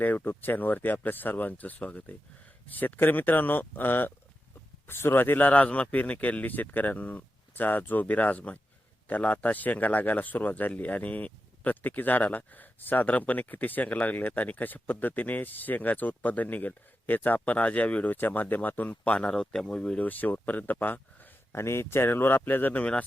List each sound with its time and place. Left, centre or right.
0.0 s speech: left
21.5 s speech: left